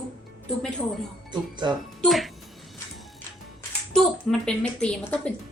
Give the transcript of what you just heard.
ตุ๊บไม่โทเนาะ ตุ๊บตับ ตุ๊บ ตุ๊บ มันเป็นไม้ตรี มันต้องเป็น